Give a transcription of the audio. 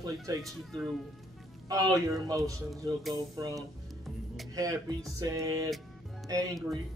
It takes you through all your emotions. You'll go from happy, sad, angry.